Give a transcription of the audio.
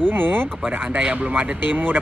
Kumu. Kepada anda yang belum ada Temu.